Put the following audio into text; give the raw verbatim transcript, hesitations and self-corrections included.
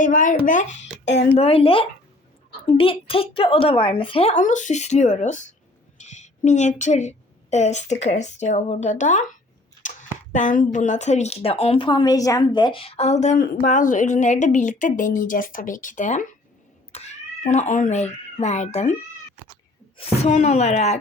Var ve e, böyle bir tek bir oda var mesela. Onu süslüyoruz. Miniatür e, stickers diyor burada da. Ben buna tabii ki de on puan vereceğim ve aldığım bazı ürünleri de birlikte deneyeceğiz tabii ki de. Buna on ver- verdim. Son olarak.